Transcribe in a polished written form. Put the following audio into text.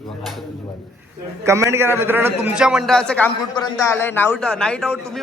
Comment करा मित्रांनो, तुमच्या मंडळाचं काम कुठपर्यंत आलंय. नाईट आउट तुम्ही.